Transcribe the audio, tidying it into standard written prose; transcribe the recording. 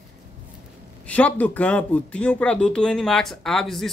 Shop do Campo tinha o produto Animax Aves e